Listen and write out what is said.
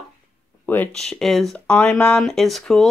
which is iMan is cool.